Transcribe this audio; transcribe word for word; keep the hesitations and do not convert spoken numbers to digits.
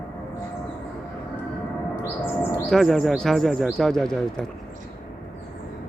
자자자 자자자 자자자 자.